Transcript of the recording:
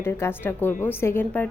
কাজটা করব। Second part.